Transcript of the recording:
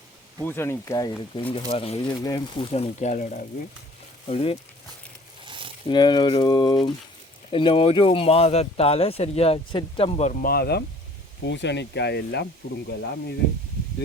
பூசணிக்காய் இருக்குது. இங்கே பாருங்கள், இதுலேயும் பூசணிக்காய் கிடக்கு. அப்படி ஒரு இன்னும் ஒரு மாதத்தால் சரியாக செப்டம்பர் மாதம் பூசணிக்காய் எல்லாம் பிடுங்கலாம். இது.